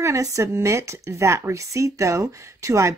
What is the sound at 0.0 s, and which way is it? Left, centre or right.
Speech, right.